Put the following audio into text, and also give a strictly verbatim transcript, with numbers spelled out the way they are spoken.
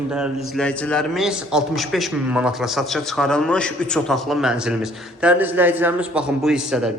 Dəyərli izləyicilərimiz, altmış beş min manatla satışa çıxarılmış üç otaqlı mənzilimiz. Dəyərli izləyicilərimiz, baxın bu hissədə.